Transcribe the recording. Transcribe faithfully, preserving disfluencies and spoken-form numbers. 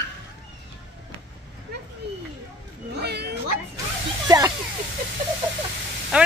What?